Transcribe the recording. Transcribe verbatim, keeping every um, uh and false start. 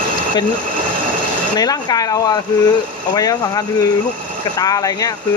เป็น ในร่างกายเราอะคืออวัยวะสำคัญคือลูกกระตาอะไรเงี้ยคือ